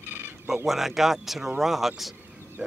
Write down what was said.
But when I got to the rocks,